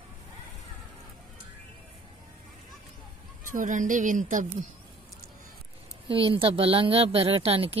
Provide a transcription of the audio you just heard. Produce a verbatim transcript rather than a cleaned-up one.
చూడండి, ఇవి ఇంత ఇవి ఇంత బలంగా పెరగటానికి.